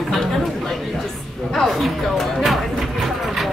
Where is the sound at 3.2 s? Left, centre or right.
Centre.